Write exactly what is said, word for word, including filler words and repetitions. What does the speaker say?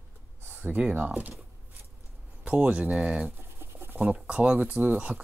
すげえな。当時ね、この革靴履く。